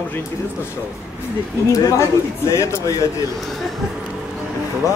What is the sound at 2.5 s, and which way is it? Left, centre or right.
Speech, left.